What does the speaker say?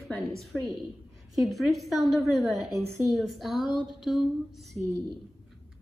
Man is free. He drifts down the river and sails out to sea.